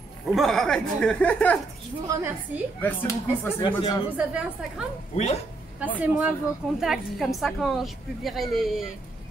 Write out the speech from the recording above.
Omar, arrête. Je vous remercie. Merci beaucoup, Est-ce que passez une bonne soirée. vous avez Instagram? Oui. Passez-moi vos contacts, comme ça quand je publierai les.